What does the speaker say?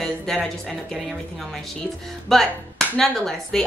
Then I just end up getting everything on my sheets. But nonetheless, they